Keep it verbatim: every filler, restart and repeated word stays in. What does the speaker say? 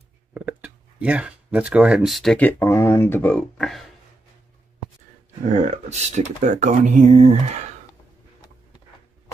But yeah, let's go ahead and stick it on the boat. All right, let's stick it back on here.